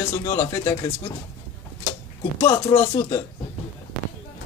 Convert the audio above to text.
Succesul meu la fete a crescut cu 4%.